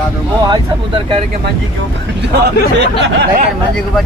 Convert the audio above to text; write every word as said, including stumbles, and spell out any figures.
वो भाई सब उधर कह रहे कि मंजी के ऊपर। लेकिन मंजी के ऊपर।